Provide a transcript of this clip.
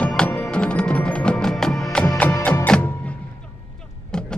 (no speech)